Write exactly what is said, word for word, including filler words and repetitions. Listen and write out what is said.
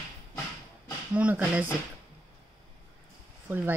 மூணு கலர்ஸ் இருக்குது. ஃபுல்.